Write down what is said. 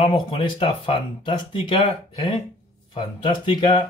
Vamos con esta fantástica, fantástica.